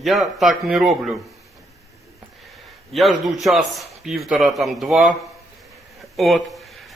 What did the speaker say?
Я так не роблю. Я жду час, півтора, там, два. От.